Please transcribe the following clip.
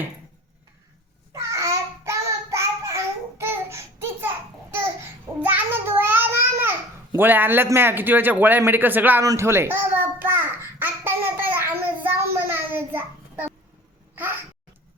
आता मग तिचं जाणं डोळ्या ना. गोळ्या आणल्यात मी किती वेळच्या गोळ्या, मेडिकल सगळं आणून ठेवलंय. ओ बाप्पा, आता ना तर आणत जाऊ म्हणून आणत जा. हा.